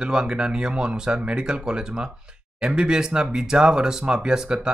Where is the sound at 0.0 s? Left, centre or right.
Centre.